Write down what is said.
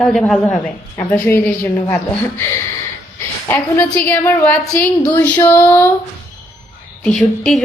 তাহলে ভালো হবে, আপনার শরীরের জন্য ভালো। এখন হচ্ছে কি আমার ওয়াচিং 263।